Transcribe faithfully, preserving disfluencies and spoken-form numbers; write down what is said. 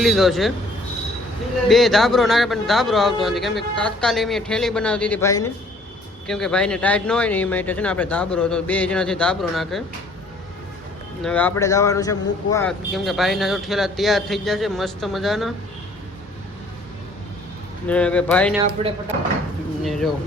લીધો છે. બે ધાબરો નાખે પણ ધાબરો આવતો નથી, કેમ કે તાત્કાલિક મેં ઠેલી બનાવતી હતી ભાઈને, કેમ કે ભાઈને ટાઈટ ન હોય ને એ માટે છે ને આપણે ધાબરો, તો બે જણાથી ધાબરો નાખે. ને હવે આપણે જવાનું છે મૂકવા, કેમ કે ભાઈના જો ઠેલા તૈયાર થઈ જશે મસ્ત મજાના. ને હવે ભાઈને આપણે ફટા ને જો.